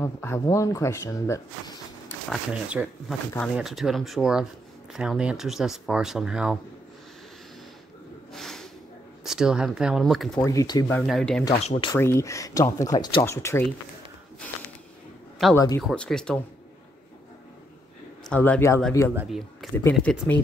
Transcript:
I have one question, but I can answer it. I can find the answer to it. I'm sure I've found the answers thus far somehow. Still haven't found what I'm looking for. YouTube, oh no, damn Joshua Tree. Jonathan collects Joshua Tree. I love you, Quartz Crystal. I love you, I love you, I love you. Because it benefits me.